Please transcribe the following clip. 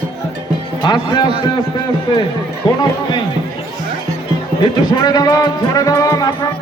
আস্তে আস্তে আস্তে আস্তে, কোনো নেই, একটু সরে দাঁড়ান, সরে দাঁড়ান আপনার।